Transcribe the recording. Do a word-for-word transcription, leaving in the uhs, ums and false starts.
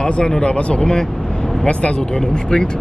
Fasan oder was auch immer, was da so drin rumspringt.